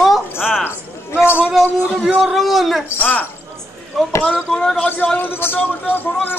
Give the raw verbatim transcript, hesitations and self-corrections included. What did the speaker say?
ना भला मुँह तो बियोर रहो ने। हाँ। तो बारे तोरे काकी आयो तो कटा बटा थोड़ा।